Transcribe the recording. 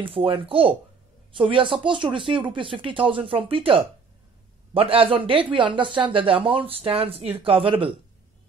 Info and Co. So we are supposed to receive rupees 50,000 from Peter. But as on date, we understand that the amount stands irrecoverable.